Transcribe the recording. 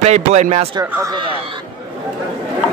Beyblade Master over there.